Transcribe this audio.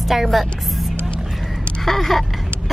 Starbucks.